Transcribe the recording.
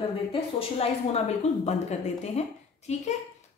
कर देते हैं, सोशलाइज होना बिल्कुल बंद कर देते हैं, ठीक है।